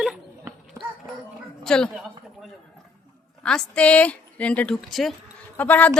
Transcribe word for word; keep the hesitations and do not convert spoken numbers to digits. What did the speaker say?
চলো, আস্তে, ট্রেনটা ঢুকছে। পাপার হাত।